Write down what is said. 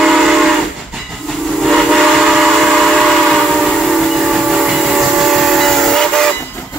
(no speech)